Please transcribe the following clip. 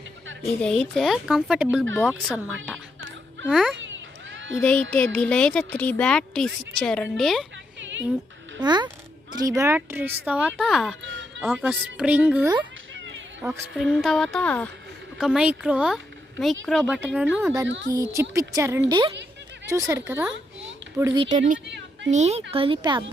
ఇదైతే comfortable box అన్నమాట. ఇదైతే దీనిలో అయితే 3 బ్యాటరీస్ ఇచ్చారండి. 3 బ్యాటరీస్ తర్వాత ఒక స్ప్రింగ్ తర్వాత ఒక మైక్రో బటన్ దానికి చిప్ ఇచ్చారండి. చూసారు కదా. ఇప్పుడు వీటన్నిటిని కలిపేద్దాం.